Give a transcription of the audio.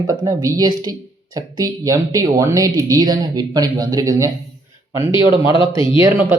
பார்த்தீங்கன்னா VST Sakthi MT 180D தாங்க விற்பனைக்கு வந்திருக்குதுங்க. வண்டியோட model of the இயர்னு.